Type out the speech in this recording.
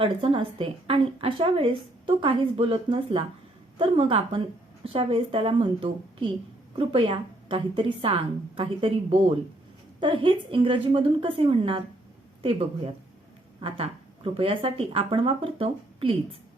अडचण असते आणि अशा वेळेस तो काहीच बोलत नसला तर मग आपण अशा वेळेस त्याला म्हणतो की कृपया काहीतरी सांग, काहीतरी बोल. तर हेच इंग्रजीमधून कसे म्हणणार ते बघूयात. आता कृपयासाठी आपण वापरतो प्लीज.